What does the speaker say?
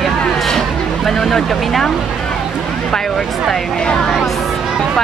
Beach. Manonood kami ng fireworks tayo ngayon, guys.